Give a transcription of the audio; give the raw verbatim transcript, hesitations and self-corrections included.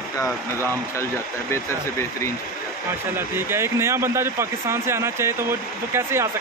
का निज़ाम चल जाता है, बेहतर से बेहतरीन चल जाता है। माशाल्लाह, ठीक है। एक नया बंदा जो पाकिस्तान से आना चाहे तो वो वो कैसे आ सकता?